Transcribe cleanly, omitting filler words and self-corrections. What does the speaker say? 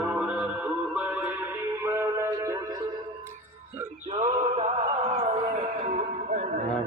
હા.